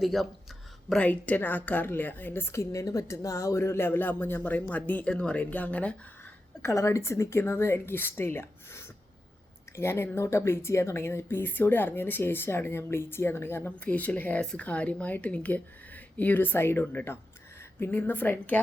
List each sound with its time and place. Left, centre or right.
0.0 s speech: centre
0.9 s a woman's voice: centre
6.6 s a woman's voice: left